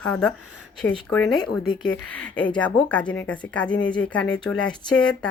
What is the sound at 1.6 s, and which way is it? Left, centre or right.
Speech, centre.